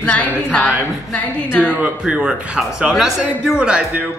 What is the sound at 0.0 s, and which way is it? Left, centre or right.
Speech, left.